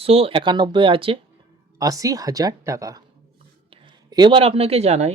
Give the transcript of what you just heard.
1991 আছে 80,000 টাকা। এবার আপনাকে জানাই।